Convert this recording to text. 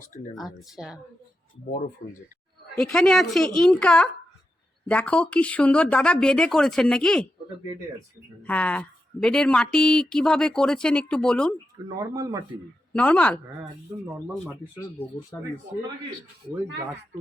Australian. আচ্ছা। বড় ফুল যেটা। এখানে আছে ইনকা, দেখো কি সুন্দর। দাদা বেডে করেছেন নাকি? ওটা বেডে আছে। হ্যাঁ, বেডের মাটি কিভাবে করেছেন একটু বলুন। নর্মাল মাটি। নর্মাল? হ্যাঁ, একদম নর্মাল মাটির সঙ্গে গোবর সার মিশিয়ে ওই গাছ।